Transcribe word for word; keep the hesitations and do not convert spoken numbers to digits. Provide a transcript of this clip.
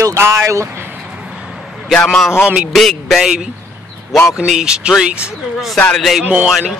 Iowa. Got my homie Big Baby walking these streets Saturday morning.